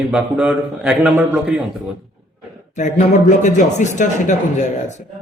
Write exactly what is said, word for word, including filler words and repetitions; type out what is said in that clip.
বাঁকুড়ার এক নম্বর ব্লকেরই অন্তর্গত। এক নম্বর ব্লকের যে অফিসটা সেটা কোন জায়গায় আছে?